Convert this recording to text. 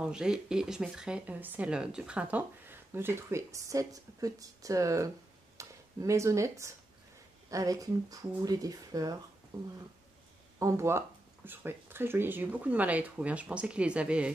Rangée et je mettrai celle du printemps. Donc j'ai trouvé cette petite maisonnette avec une poule et des fleurs en bois. Je trouvais très joli. J'ai eu beaucoup de mal à les trouver, hein. Je pensais qu'ils les avaient,